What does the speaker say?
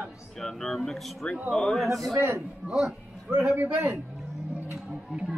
Got our mixed drink, boys. Oh, where have you been? Huh? Where have you been?